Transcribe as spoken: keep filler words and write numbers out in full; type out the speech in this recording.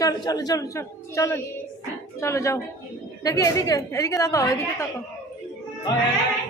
চলো চলো চলো চলো চলো চলো যাও। দেখি এদিকে, এদিকে তাকাও, এদিকে তাকাও।